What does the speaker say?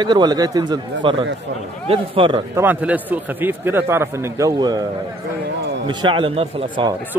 تاجر ولا جاي تنزل تتفرج؟ جاي تتفرج. طبعا تلاقي السوق خفيف كده، تعرف ان الجو مشعل النار في الأسعار. السوق.